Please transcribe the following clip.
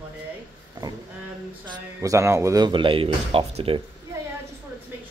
So Was that not what the other lady was off to do? Yeah, I just wanted to make